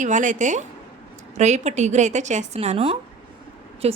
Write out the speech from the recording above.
ఇవాళ అయితే రొయ్య పొట్టు ఇగురు అయితే చేస్తున్నాను.